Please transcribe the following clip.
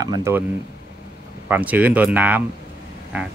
มันโดน ความชื้นโดนน้ำ